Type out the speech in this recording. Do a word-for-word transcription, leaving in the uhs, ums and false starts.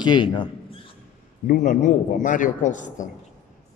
Chiena, Luna Nuova, Mario Costa.